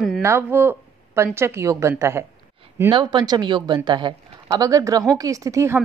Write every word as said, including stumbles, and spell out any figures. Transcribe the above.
नव पंचक योग बनता है, नव पंचम योग बनता है। अब अगर ग्रहों की स्थिति हम